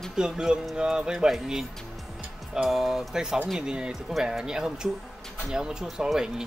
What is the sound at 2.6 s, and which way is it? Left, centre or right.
Speech, centre.